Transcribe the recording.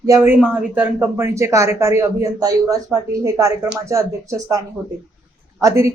यावेळी महावितरण कंपनीचे कार्यकारी अभियंता युवराज पाटील हे कार्यक्रमाच्या अध्यक्षस्थानी होते. अतिरिक्त.